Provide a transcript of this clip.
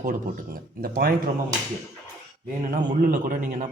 கோடு போட்டுக்கோங்க. இந்த பாயிண்ட் ரொம்ப முக்கியம். வேணும்னா முள்ளில் கூட நீங்கள் என்ன